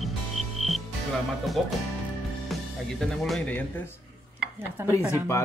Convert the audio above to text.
Clamato coco. Aquí tenemos los ingredientes principales.